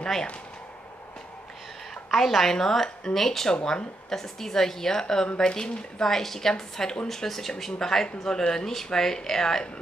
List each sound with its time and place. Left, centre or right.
0.0 s speech: centre
2.0 s speech: centre